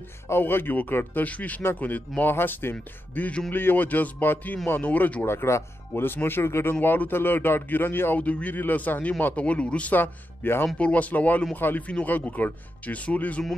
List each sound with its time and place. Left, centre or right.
0.3 s speech: left
5.2 s speech: left
10.8 s speech: centre